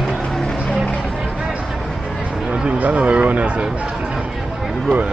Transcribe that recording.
I think I know around here, so. You go.